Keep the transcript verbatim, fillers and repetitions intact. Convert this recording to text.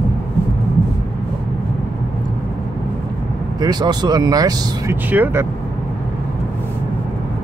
There is also a nice feature that.